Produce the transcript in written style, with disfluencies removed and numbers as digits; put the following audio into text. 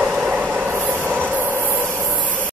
(no speech)